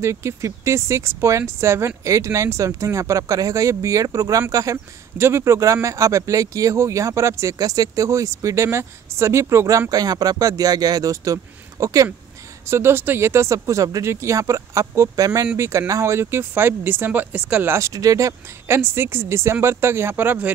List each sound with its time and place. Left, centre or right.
0.0 s speech: right
7.5 s speech: right
12.6 s speech: right
17.7 s speech: right
18.8 s speech: right